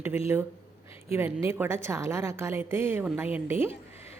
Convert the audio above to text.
విల్లు ఇవన్నీ కూడా చాలా రకాలైతే ఉన్నాయండి.